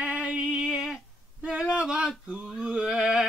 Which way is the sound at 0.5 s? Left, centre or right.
Centre.